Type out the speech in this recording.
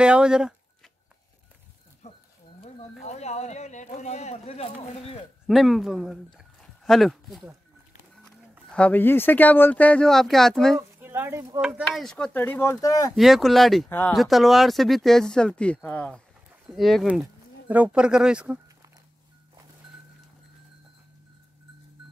आओ जरा। नहीं, हेलो। हाँ भाई, ये इसे क्या बोलते हैं जो आपके हाथ में? कुल्हाड़ी बोलते हैं इसको, तड़ी बोलते हैं। ये कुल्हाड़ी। हाँ। जो तलवार से भी तेज चलती है। हाँ। एक मिनट जरा ऊपर करो इसको।